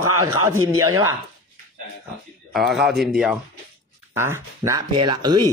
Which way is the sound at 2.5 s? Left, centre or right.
Centre.